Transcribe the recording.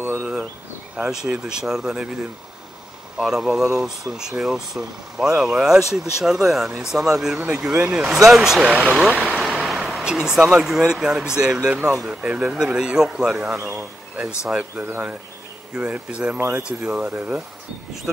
Her şey dışarıda, ne bileyim, arabalar olsun, şey olsun. Baya baya her şey dışarıda yani. İnsanlar birbirine güveniyor. Güzel bir şey yani bu. Ki insanlar güvenip yani bizi evlerine alıyor. Evlerinde bile yoklar yani o ev sahipleri, hani güvenip bize emanet ediyorlar evi. Şurada.